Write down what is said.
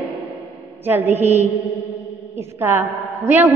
जल्द ही इसका खोया।